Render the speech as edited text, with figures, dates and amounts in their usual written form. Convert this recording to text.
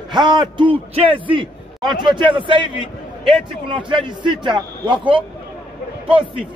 Hatuchezi. Wanatucheza sasa hivi eti kuna wachezaji 6 wako positive.